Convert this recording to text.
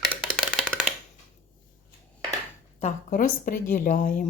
Так, розподіляємо.